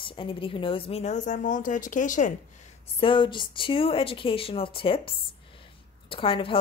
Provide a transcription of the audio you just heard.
Anybody who knows me knows I'm all into education. So just two educational tips to kind of help.